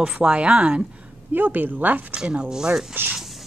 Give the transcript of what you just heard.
Fly on, you'll be left in a lurch.